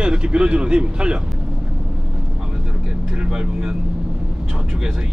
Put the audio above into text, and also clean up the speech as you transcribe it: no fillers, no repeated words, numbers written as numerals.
이렇게 밀어주는 힘, 탄력. 아무래도 이렇게 들 밟으면 저쪽에서.